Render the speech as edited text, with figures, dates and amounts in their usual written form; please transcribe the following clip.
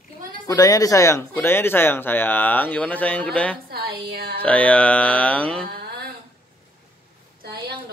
Kudanya disayang, kudanya disayang, sayang. Gimana sayang kudanya? Sayang. Sayang. Sayang.